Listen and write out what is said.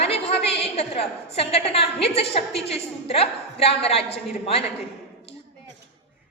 व्हावे एकत्र, संघटना हेच शक्तीचे सूत्र, ग्रामराज्य निर्माण करी.